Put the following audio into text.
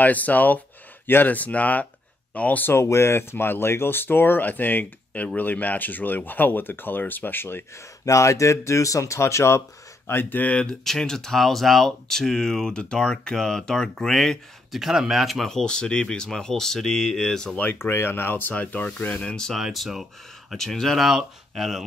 Itself, yet it's not. Also with my Lego store, I think it really matches really well with the color, especially. Now, I did do some touch up. I did change the tiles out to the dark gray to kind of match my whole city, because my whole city is a light gray on the outside, dark gray on the inside. So I changed that out, added a